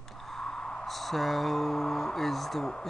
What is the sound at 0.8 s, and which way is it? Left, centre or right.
Speech, centre.